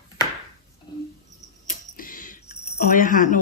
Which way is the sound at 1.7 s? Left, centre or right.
Left.